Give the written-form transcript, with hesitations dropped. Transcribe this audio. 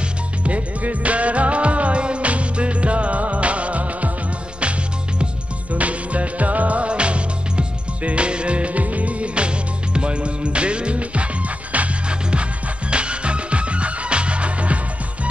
एक जरा इंतजार, सुन सदाएं दे रही है मंजिल।